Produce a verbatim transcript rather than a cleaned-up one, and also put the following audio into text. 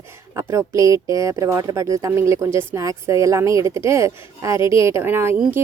அப்புறம் பிளேட்டு, அப்புறம் water bottle, தம்பிங்களுக்கு கொஞ்சம் ஸ்நாக்ஸு எல்லாமே எடுத்துகிட்டு ரெடி ஆகிட்டோம். ஏன்னா இங்கே.